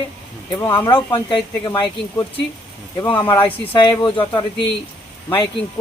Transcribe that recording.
এবং আমরাও পঞ্চায়েত থেকে মাইকিং করছি এবং আমার আইসি সাহেবও যথারীতি মাইকিং।